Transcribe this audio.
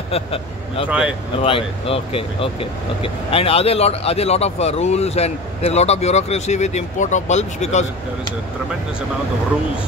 We try. We try. Okay. And are there a lot of rules and there's a lot of bureaucracy with import of bulbs? Because there is a tremendous amount of rules.